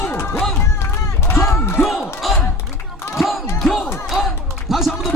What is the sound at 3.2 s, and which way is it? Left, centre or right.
Crowd, centre.